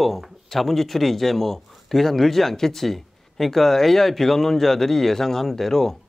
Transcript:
자본 지출이 이제 뭐 더 이상 늘지 않겠지. 그러니까 AI 비관론자들이 예상한 대로.